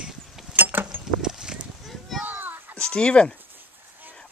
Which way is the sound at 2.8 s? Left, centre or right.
Centre.